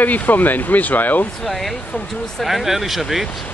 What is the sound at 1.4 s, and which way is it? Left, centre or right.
Speech, centre.